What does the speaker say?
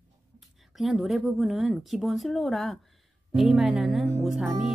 그냥 노래 부분은 기본 slow락 A 마이너는 5, 3, 2.